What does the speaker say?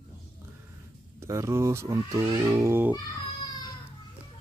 Terus untuk